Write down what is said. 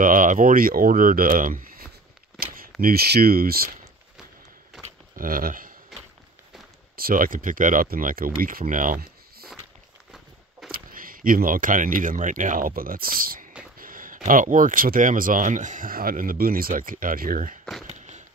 I've already ordered new shoes, so I can pick that up in like a week from now. Even though I kind of need them right now, but that's how it works with Amazon out in the boonies like out here.